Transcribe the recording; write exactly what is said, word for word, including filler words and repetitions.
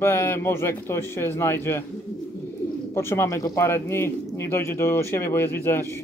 Może ktoś się znajdzie. Potrzymamy go parę dni, niech dojdzie do siebie, bo jest, widzę,